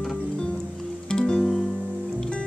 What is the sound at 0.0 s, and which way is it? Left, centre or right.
Music, centre.